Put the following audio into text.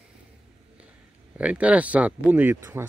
É interessante, bonito.